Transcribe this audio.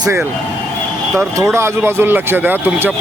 असेल तर थोडं आजूबाजूला लक्ष द्या तुमच्या.